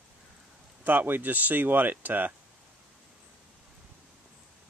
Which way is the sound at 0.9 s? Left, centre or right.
Right.